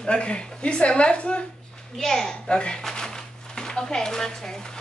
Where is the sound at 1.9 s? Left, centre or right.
Centre.